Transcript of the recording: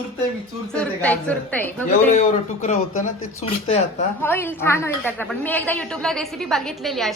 चुरतंय, मी चुरतंय ते चुरतंय, गाजर. चुरतंय. बघू दे. एवढं एवढं तुकडं होतं ना, ते चुरतंय आता. होईल, छान होईल त्याचा पण. मी एकदा युट्यूबला रेसिपी बघितलेली.